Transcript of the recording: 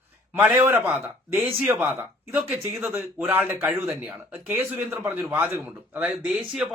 മലയോര പാത, ദേശീയപാത, ഇതൊക്കെ ചെയ്തത് ഒരാളുടെ കഴിവ് തന്നെയാണ്. കെ സുരേന്ദ്രൻ പറഞ്ഞൊരു വാചകമുണ്ട്, അതായത് ദേശീയ